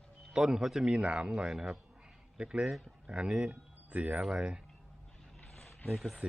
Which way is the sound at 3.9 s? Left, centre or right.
Right.